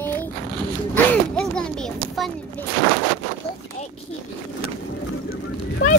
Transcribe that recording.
It's gonna be a fun video. Look at Keenan. Why